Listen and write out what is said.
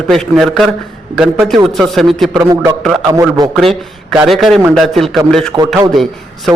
कल्पेश नेरकर, गणपती उत्सव समिती प्रमुख डॉक्टर अमोल भोकरे, कार्यकारी मंडळातील कमलेश कोठावदे, सौ.